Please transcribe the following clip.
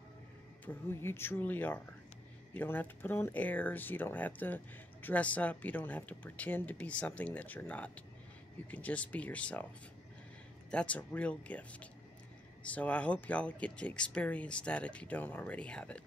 for who you truly are. You don't have to put on airs. You don't have to dress up. You don't have to pretend to be something that you're not. You can just be yourself. That's a real gift. So I hope y'all get to experience that if you don't already have it.